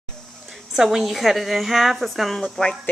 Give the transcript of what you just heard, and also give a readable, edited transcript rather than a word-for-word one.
So when you cut it in half, it's going to look like